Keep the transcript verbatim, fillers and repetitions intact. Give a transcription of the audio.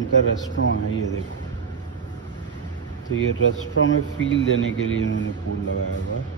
इनका रेस्टोरेंट है, ये देखो। तो ये रेस्टोरेंट में फील देने के लिए उन्होंने पूल लगाया हुआ है।